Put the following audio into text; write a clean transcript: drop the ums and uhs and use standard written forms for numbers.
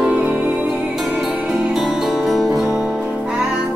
And